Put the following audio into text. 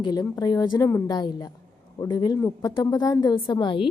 എങ്കിലും പ്രയോജനമുണ്ടായില്ല. ഒടുവിൽ 39-ാം ദിവസമായി.